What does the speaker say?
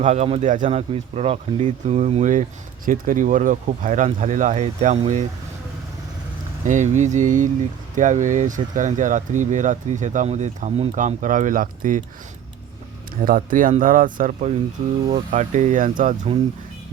भागामध्ये अचानक वीज पुरवठा खंडितमुळे शेतकरी वर्ग खूप हैराण झालेला आहे. त्यामुळे हे वीज येईल त्यावेळेस शेतकऱ्यांच्या रात्री बेरात्री शेतामध्ये थांबून काम करावे लागते. रात्री अंधारात सर्प, विंचू व काटे यांचा झुंड.